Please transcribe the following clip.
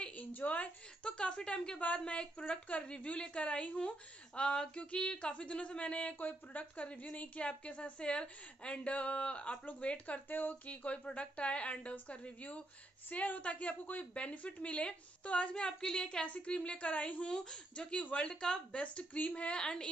Enjoy. तो काफ़ी time के बाद मैं एक प्रोडक्ट का रिव्यू लेकर आई हूँ, क्योंकि काफ़ी दिनों से मैंने कोई प्रोडक्ट का रिव्यू नहीं किया आपके साथ शेयर, एंड आप लोग वेट करते हो कि कोई प्रोडक्ट आए एंड उसका रिव्यू शेयर हो ताकि आपको कोई बेनिफिट मिले। तो आज मैं आपके लिए एक ऐसी क्रीम लेकर आई हूँ जो कि वर्ल्ड का बेस्ट क्रीम है एंड।